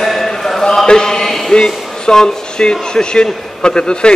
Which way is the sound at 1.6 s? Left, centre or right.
Left.